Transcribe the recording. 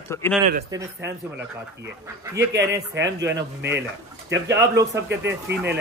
तो इन्होंने रास्ते में सैम से मुलाकात की है। ये कह रहे हैं सैम जो है ना मेल है, जबकि आप लोग सब कहते हैं फीमेल।